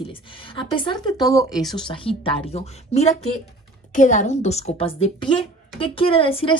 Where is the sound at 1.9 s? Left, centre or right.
Centre.